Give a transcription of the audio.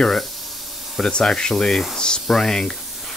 Hear it, but it's actually spraying.